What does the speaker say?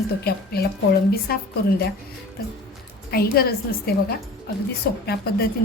की आपल्याला कोळंबी साफ करून द्या, तर काही गरज नसते बघा. अगदी सोप्या पद्धतीने.